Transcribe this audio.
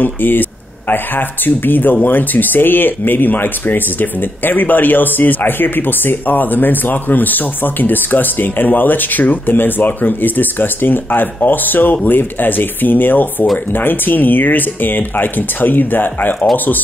Is I have to be the one to say it. Maybe my experience is different than everybody else's. I hear people say, oh, the men's locker room is so fucking disgusting. And while that's true, the men's locker room is disgusting, I've also lived as a female for 19 years, and I can tell you that I also